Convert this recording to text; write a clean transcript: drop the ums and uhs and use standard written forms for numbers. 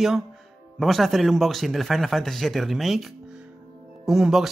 Vamos a hacer el unboxing del Final Fantasy VII Remake, un unboxing.